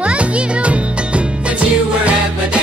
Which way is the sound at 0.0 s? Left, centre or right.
Right.